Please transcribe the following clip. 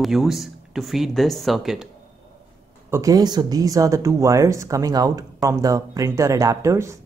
use to feed this circuit. Okay, so these are the two wires coming out from the printer adapters.